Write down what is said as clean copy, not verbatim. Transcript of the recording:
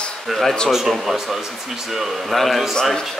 Ja, 3 Zoll Downpipe. Das ist jetzt nicht Serie. Nein, also nein, ist eigentlich.